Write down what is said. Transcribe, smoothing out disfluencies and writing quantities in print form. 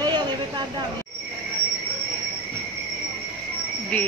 Di.